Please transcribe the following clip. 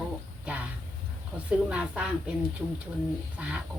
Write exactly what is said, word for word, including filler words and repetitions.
จ้ะเขาซื้อมาสร้างเป็นชุมชนสหก